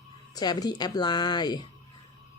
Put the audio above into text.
แชร์ไปที่แอป Line.